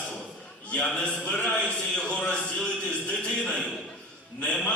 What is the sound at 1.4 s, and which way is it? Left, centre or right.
Speech, left.